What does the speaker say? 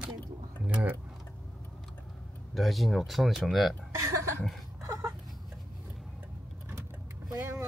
ね、大事に乗ってたんでしょうね。これも。